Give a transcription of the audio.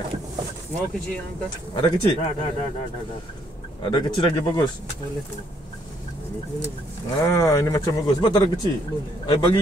Mau kecil angkat? Ada kecil? Ada. Ada kecil lagi bagus. Boleh. Ah, ini macam bagus. Sebab tak ada kecil. Boleh. I bagi.